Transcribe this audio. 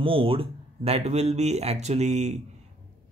Mode that will be actually.